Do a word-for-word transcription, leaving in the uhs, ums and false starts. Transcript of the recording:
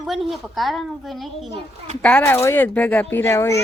બની છે પણ કારાનું કઈ નક્કી નહીં. કારા હોય જ ભેગા, પીરા હોય.